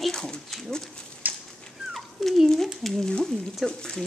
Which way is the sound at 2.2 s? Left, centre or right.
Centre.